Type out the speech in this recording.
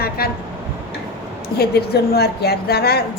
খান এদের জন্য আর কি। আর যারা।